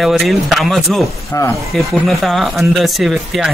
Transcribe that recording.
वरील दामाझोप हे पूर्णतः अंध असे व्यक्ती आहे.